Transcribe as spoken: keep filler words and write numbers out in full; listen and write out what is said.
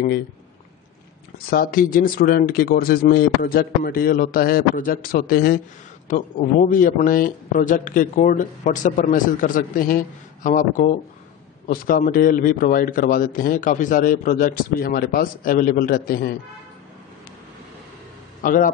साथ ही जिन स्टूडेंट के कोर्सेज में प्रोजेक्ट मटेरियल होता है, प्रोजेक्ट्स होते हैं, तो वो भी अपने प्रोजेक्ट के कोड व्हाट्सएप पर मैसेज कर सकते हैं, हम आपको उसका मटेरियल भी प्रोवाइड करवा देते हैं। काफ़ी सारे प्रोजेक्ट्स भी हमारे पास अवेलेबल रहते हैं। अगर आप।